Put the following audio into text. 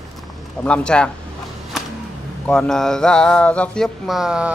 Tầm 5 trang. Còn giao tiếp.